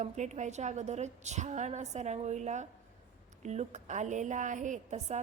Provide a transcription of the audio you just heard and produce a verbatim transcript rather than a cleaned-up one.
Complete व्हायच्या अगोदरच छान असा रांगोळीला लुक आलेला आहे. तसा.